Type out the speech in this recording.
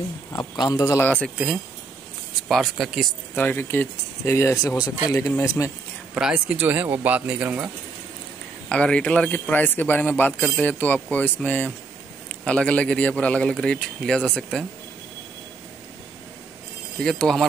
आपका अंदाज़ा लगा सकते हैं स्पार्क्स का किस तरह के एरिया ऐसे हो सकता है। लेकिन मैं इसमें प्राइस की जो है वो बात नहीं करूँगा। अगर रिटेलर के प्राइस के बारे में बात करते हैं तो आपको इसमें अलग अलग एरिया पर अलग अलग रेट लिया जा सकता है, ठीक है। तो हमारा।